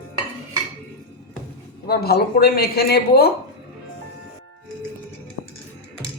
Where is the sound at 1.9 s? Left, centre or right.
Left.